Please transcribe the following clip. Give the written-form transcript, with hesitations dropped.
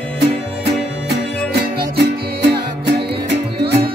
Esta chiquilla que ayer murió.